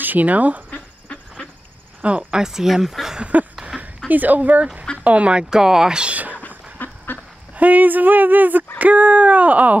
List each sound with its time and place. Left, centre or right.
0.0 s speech: right
2.3 s speech: centre
4.1 s speech: right
5.4 s speech: centre
6.0 s a sound: right
6.4 s a sound: left
7.1 s duck: left
7.5 s speech: right
8.7 s speech: right